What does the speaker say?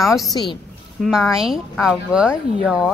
Now see, my, our, your.